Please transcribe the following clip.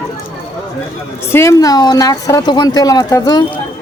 Same ನಾವು ನಾಲ್ಕು ಸರ ತೊಗೊಂತೀವಲ್ಲ, ಮತ್ತು ಅದು.